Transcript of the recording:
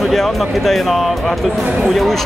Ugye annak idején hát ugye új.